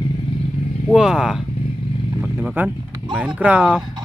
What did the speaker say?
Wah, tembak-tembakan Minecraft.